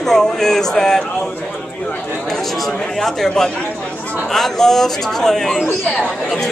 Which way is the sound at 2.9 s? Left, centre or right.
Centre.